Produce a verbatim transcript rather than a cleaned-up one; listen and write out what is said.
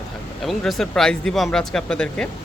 থাকবে। এবং ড্রেসের প্রাইস দিব আমরা আজকে আপনাদেরকে।